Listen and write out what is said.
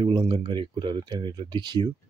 उल्लङ्घन गरेको कुराहरू त्यहाँनिर देखियो।